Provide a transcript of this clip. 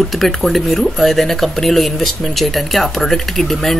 గుర్తుపెట్టుకోండి, మీరు ఏదైనా కంపెనీలో ఇన్వెస్ట్మెంట్ చేయడానికి ఆ ప్రోడక్ట్కి డిమాండ్.